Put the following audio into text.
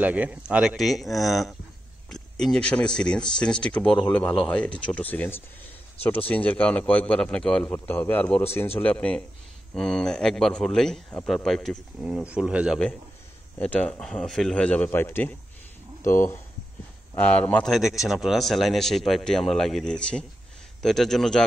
লাগে। আর একটি ইঞ্জেকশনের সিরিঞ্জ, সিরিঞ্জটি একটু বড় হলে ভালো হয়, এটি ছোট সিরিঞ্জ। ছোট সিরিঞ্জের কারণে কয়েকবার আপনাকে অয়েল ভরতে হবে, আর বড় সিরিঞ্জ হলে আপনি একবার ভরলেই আপনার পাইপটি ফুল হয়ে যাবে, এটা ফিল হয়ে যাবে পাইপটি। তো আর মাথায় দেখছেন আপনারা স্যালাইনের সেই পাইপটি আমরা লাগিয়ে দিয়েছি। তো এটার জন্য যা